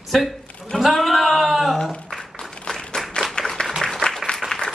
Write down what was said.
셋! 감사합니다.